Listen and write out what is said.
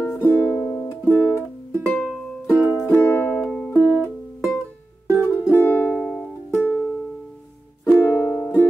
(no speech)